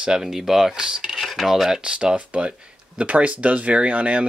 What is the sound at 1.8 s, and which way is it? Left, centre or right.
Speech, right.